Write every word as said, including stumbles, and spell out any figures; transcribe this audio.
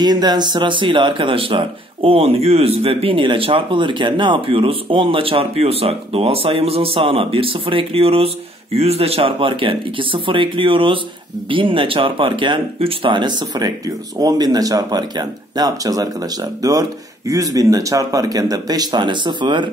Sırasıyla arkadaşlar on, yüz ve bin ile çarpılırken ne yapıyoruz? on ile çarpıyorsak doğal sayımızın sağına bir sıfır ekliyoruz. yüz ile çarparken iki sıfır ekliyoruz. bin ile çarparken üç tane sıfır ekliyoruz. on bin ile çarparken ne yapacağız arkadaşlar? dört, yüz bin ile çarparken de beş tane sıfır.